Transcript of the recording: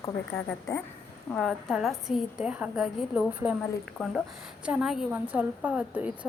ಮಾಡ್ಕೋಬೇಕಾಗತ್ತೆ. ತಳ ಸೀಯುತ್ತೆ, ಹಾಗಾಗಿ ಲೋ ಫ್ಲೇಮಲ್ಲಿ ಇಟ್ಕೊಂಡು ಚೆನ್ನಾಗಿ ಒಂದು ಸ್ವಲ್ಪ ಹೊತ್ತು ಇದು.